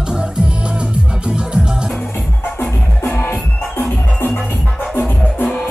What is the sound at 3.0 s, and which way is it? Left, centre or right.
Music, left.